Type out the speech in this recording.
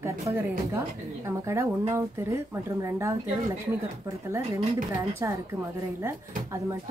கற்பக ரேணுகா. நம்ம கடை 1வது தெரு மற்றும் 2வது தெரு லட்சுமிபுரத்தில் 2 பிரான்ச்சாக இருக்குது மதுரையில். அது மட்டும்.